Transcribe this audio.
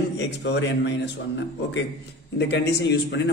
X power n minus 1. Okay, இந்த condition use பண்ணி.